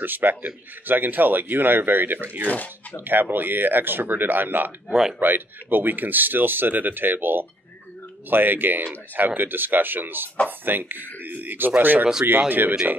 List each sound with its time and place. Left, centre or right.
0.0 s speech: right
2.4 s speech: left
3.0 s speech: right